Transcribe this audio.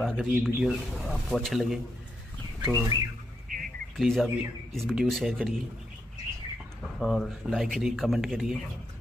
अगर ये वीडियो आपको अच्छा लगे तो प्लीज़ आप इस वीडियो को शेयर करिए और लाइक करिए, कमेंट करिए।